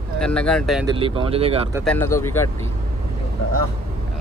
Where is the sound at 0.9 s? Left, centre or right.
Centre.